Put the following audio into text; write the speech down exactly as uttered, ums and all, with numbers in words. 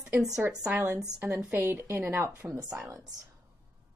Insert silence and then fade in and out from the silence.